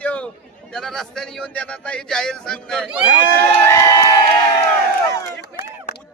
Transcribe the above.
त्याला रस्त्याने येऊन देणार नाही, जाहीर सांगणार.